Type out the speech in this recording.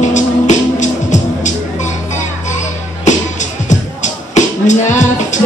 When I